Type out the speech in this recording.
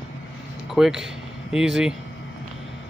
Quick, easy.